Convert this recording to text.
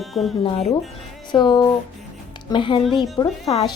జరుపుకుంటున్నారు. సో మెహందీ ఇప్పుడు ఫ్యాషన్.